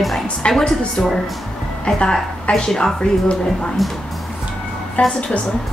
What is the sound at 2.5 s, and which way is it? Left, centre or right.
Speech, centre.